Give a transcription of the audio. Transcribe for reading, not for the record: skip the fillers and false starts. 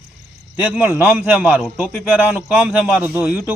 તેજમલ નામ છે મારું, ટોપી પહેરાવાનું કામ છે મારું. જો યુટ્યુબ.